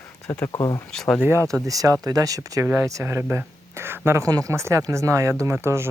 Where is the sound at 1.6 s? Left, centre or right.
Right.